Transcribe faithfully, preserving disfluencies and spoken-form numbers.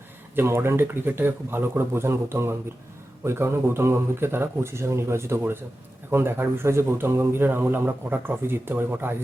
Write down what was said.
যে modern day ক্রিকেটটাকে খুব ভালো করে বোঝেন গৌতম গম্ভীর। ওই কারণে গৌতম গম্ভীরকে তারা কোচ হিসাবে নির্বাচিত করেছে। এখন দেখার বিষয় যে গৌতম গম্ভীরের আমলে আমরা কটা ট্রফি জিততে পারি, কটা।